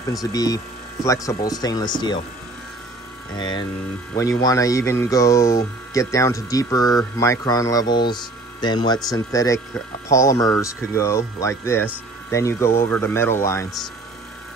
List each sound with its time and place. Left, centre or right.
0.1 s speech: centre
3.3 s speech: centre